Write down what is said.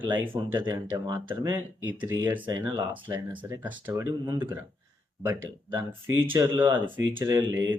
Life ఉంటుంది అంటే మాత్రమే ఈ 3 ఇయర్స్ అయినా లాస్ట్లో అయినా సరే కష్టపడి ముందుకు రా. బట్ దానికి ఫ్యూచర్లో అది ఫ్యూచరే లేదు.